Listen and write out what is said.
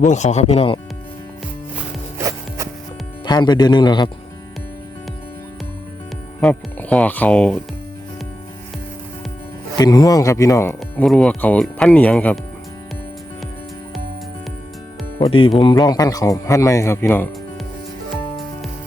เบิ่งเขาครับพี่น้อง ผ่านไปเดือนหนึงแล้วครับ ว่าพอเขา เป็นห่วงครับพี่น้องบ่รู้ว่าเขาพันธุ์อิหยังครับ พอดีผมลองพันเขาพันใหม่ครับพี่น้อง